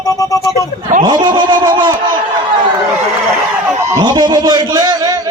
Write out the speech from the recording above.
અબો બબો બબો અબો બબો એટલે?